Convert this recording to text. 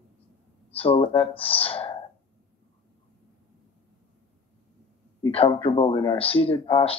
So let's be comfortable in our seated posture.